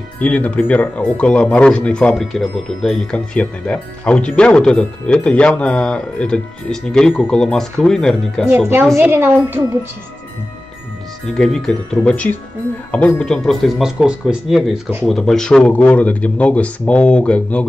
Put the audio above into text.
Или, например, около мороженой фабрики работают, да, или конфетной, да. А у тебя вот этот, это явно этот снеговик около Москвы наверняка. Нет, я уверена, он трубочист. Снеговик это трубочист, а может быть, он просто из московского снега, из какого-то большого города, где много смога, много.